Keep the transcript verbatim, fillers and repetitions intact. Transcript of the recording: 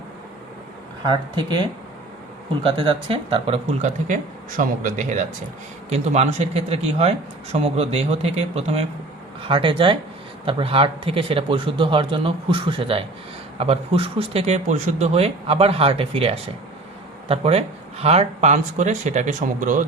Heart থেকে ফুলকাতে যাচ্ছে, তারপরে ফুলকা থেকে সমগ্র দেহে যাচ্ছে। কিন্তু মানুষের ক্ষেত্রে কি হয়? সমগ্র দেহ থেকে প্রথমে হার্টে যায়, তারপর হার্ট থেকে সেটা পরিশুদ্ধ হওয়ার জন্য ফুসফুসে যায়, আবার ফুসফুস থেকে পরিশুদ্ধ হয়ে আবার হার্টে ফিরে আসে, তারপরে হার্ট পাঞ্চ করে সেটাকে সমগ্র।